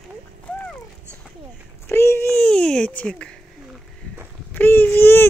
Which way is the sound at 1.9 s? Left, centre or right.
Left.